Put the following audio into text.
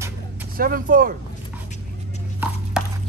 7-4.